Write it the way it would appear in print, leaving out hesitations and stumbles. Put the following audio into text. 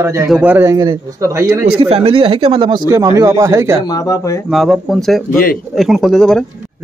दोबारा जाएंगे नहीं। उसका भाई है ना। उसकी फैमिली है क्या? मतलब उसके मम्मी पापा है क्या? माँ बाप है। माँ बाप कौन से? ये। एक मिनट खोल दे दो बरे।